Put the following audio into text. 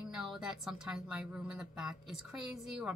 I know that sometimes my room in the back is crazy or